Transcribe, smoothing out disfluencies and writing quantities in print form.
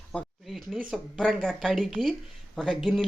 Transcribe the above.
వీటిని శుభ్రంగా కడిగి ఒక గిన్నె.